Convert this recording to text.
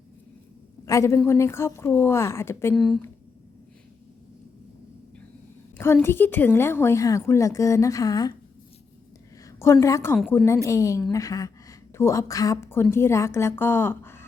อาจจะเป็นคนในครอบครัว อาจจะเป็น คนที่คิดถึงและโหยหาคุณเหลือเกินนะคะ คนรักของคุณนั่นเองนะคะ Two of Cups คนที่รักแล้วก็